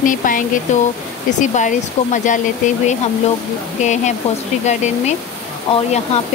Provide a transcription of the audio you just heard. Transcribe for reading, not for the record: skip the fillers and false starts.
नहीं पाएंगे, तो इसी बारिश को मज़ा लेते हुए हम लोग गए हैं भोसरी गार्डन में। और यहाँ पे।